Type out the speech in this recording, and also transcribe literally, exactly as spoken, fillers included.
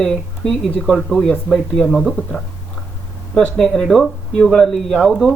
V is equal to S by T ಅನ್ನೋದು ಉತ್ತರ. ಪ್ರಶ್ನೆ ಎರಡು, ಇವುಗಳಲ್ಲಿ ಯಾವುದು?